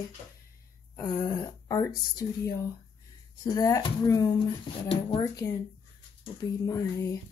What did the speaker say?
Art studio. So that room that I work in will be my